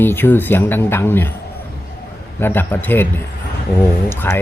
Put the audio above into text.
มีชื่อเสียงดัง ๆ เนี่ย ระดับประเทศเนี่ย โอ้โหขาย